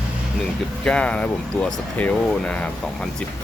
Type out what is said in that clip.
1.9 นะครับผมตัว Stealth นะครับ